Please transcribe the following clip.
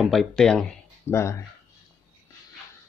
8ផ្ទាំងបាទ។